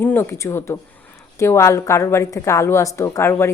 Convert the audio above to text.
কিছু হতো। কেউ কারোর বাড়ি থেকে আলু আসতো, কারোর বাড়ি।